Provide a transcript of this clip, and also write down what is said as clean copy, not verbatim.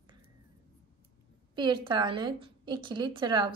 Bir tane ikili trabzan.